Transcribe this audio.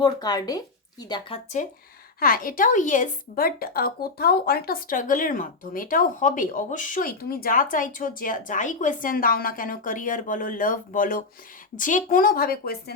কার্ডে কি দেখাচ্ছে? হ্যাঁ, এটাও ইয়েস, বাট কোথাও অনেকটা স্ট্রাগলের মাধ্যমে এটাও হবে অবশ্যই। তুমি যা চাইছো, যাই কোয়েশ্চেন দাও না কেন, ক্যারিয়ার বলো, লাভ বলো, যে কোনোভাবে কোয়েশ্চেন।